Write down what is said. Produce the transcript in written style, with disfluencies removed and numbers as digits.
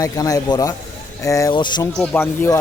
কানায় ভরা, অসংখ্য বাঙ্গিও।